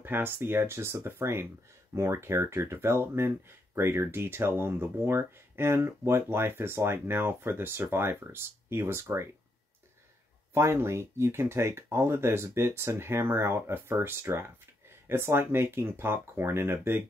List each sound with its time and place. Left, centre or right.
0.0 s speech: right
10.5 s speech: right